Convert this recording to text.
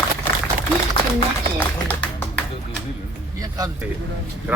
Disconnected. కాదు.